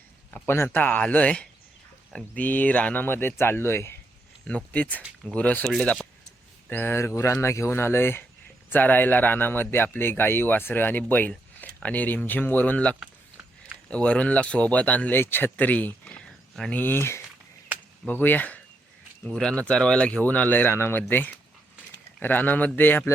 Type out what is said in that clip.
आपण आता आलो आहे, अगदी रानामध्ये चाललो आहे. नुकतीच गुरं सोडलेत आपण, तर गुरांना घेऊन आलो आहे चारायला रानामध्ये आपले गाई, वासरं आणि बैल. आणि रिमझिम वरूनला सोबत आणले छत्री. आणि बघूया, गुरांना चरवायला घेऊन आलो आहे रानामध्ये. रानामध्ये आपल्या.